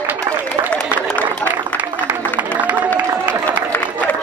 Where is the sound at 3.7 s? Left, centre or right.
Left.